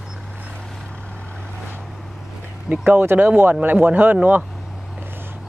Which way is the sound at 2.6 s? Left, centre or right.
Right.